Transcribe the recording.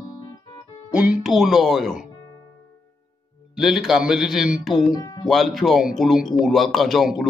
Untu loyo, leli gama elithi Ntu waliphiwa uNkulunkulu, waqanjwa uNkulunkulu.